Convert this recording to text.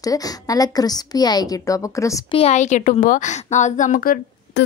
നല്ല ക്രിസ്പി ആയി കിട്ടും. അപ്പോൾ ക്രിസ്പി ആയി കിട്ടുമ്പോൾ അത് നമുക്ക്.